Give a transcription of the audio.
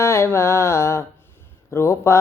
આવ્યા. રૂપા.